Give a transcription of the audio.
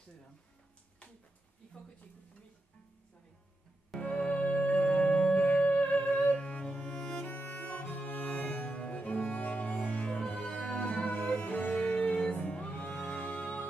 Hein. Il faut que tu écoutes lui. Sorry.